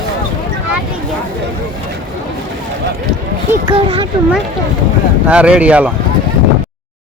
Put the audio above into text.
આપી દો. શિખર હાટું મસ્ત. હા, રેડી, હાલો.